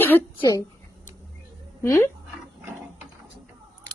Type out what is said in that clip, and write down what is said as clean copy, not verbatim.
হচ্ছে? হুম।